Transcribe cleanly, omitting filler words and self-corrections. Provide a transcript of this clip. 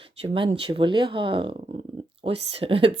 Чи в мене, чи в Олега. Ось.